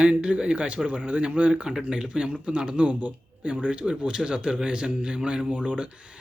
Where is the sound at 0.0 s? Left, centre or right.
Right.